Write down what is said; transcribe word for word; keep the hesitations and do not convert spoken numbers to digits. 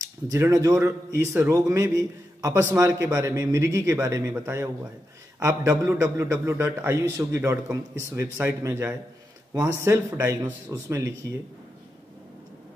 जीर्णज्वर इस रोग में भी अपस्मार के बारे में, मिर्गी के बारे में बताया हुआ है। आप W W W dot Ayushyogi dot com इस वेबसाइट में जाए, वहाँ सेल्फ डायग्नोसिस उसमें लिखिए।